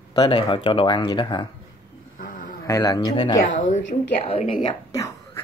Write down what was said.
Tới đây họ cho đồ ăn gì đó hả? Hay là như thế nào? Xuống chợ này gặp cho.